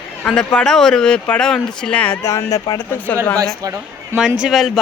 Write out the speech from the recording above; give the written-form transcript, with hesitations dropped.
அந்த படம், ஒரு படம் வந்துச்சுல, அது அந்த படத்துக்கு சொல்கிறாங்க. படம். மஞ்சுமல்.